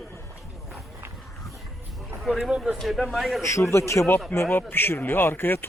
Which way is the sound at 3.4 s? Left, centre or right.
Left.